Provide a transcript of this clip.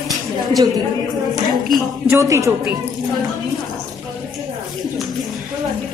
Jyoti. Jyoti Jyoti.